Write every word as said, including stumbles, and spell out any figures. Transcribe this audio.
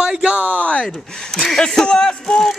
My God! It's the last bowl.